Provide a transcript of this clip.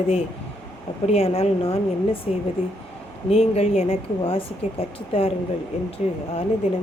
அப்படியானால் நான் என்ன செய்வது? நீங்கள் எனக்கு வாசிக்க கற்றுத்தாருங்கள் என்று அனுதினமும்.